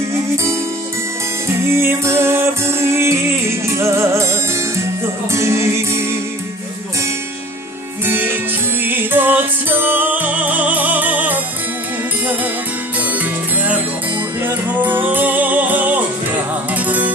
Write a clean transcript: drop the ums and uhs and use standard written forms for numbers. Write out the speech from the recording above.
Io me vurria dormì vicino zia tuia, me vurria.